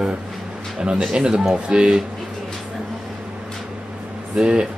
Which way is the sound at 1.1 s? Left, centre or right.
Right.